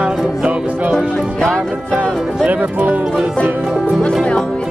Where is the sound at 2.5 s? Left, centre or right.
Right.